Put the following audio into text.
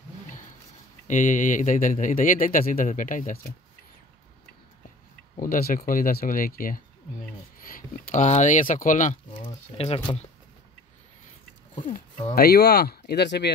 ये इधर इधर इधर इधर इधर इधर से, इधर से बेटा, इधर से, उधर से खोल, इधर से खोल, एक ही है। नहीं। ऐसा खोलना, ऐसा खोल। अय्वा इधर से भी।